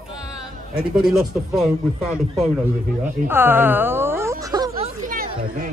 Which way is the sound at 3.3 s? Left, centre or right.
Centre.